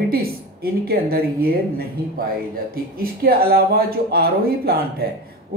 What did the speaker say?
विटिस, इनके अंदर ये नहीं पाई जाती। इसके अलावा जो आरोही प्लांट है